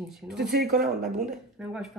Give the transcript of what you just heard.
Tu tem silicone na bunda? Não gosto de